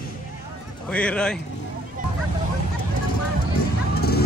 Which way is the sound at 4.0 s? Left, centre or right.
Left.